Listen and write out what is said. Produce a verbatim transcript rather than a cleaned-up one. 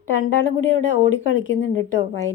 രണ്ടാളും കൂടി അവിടെ ഓടിക്കളിക്കുന്നുണ്ട് കേട്ടോ.